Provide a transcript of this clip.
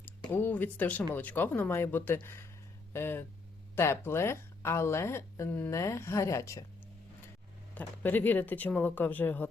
У відстивше молочко, воно має бути тепле, але не гаряче. Так, перевірити, чи молоко вже готове.